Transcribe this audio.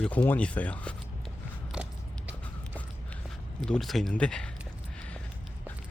여기 공원이 있어요. 놀이터 있는데.